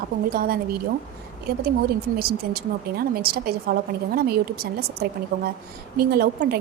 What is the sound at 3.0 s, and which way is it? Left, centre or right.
A woman's voice, right.